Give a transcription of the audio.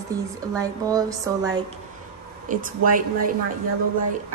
These light bulbs, so like it's white light, not yellow light.